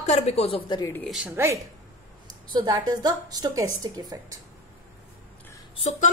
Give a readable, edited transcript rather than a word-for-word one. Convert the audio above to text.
Occur because of the radiation, right? So that is the stochastic effect. So